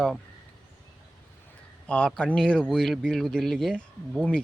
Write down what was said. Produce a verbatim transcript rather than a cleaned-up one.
ಆ ಕಣ್ಣೀರು ಬೀಳ್ ಬೀಳುವುದೆಲ್ಲಿಗೆ? ಭೂಮಿಗೆ.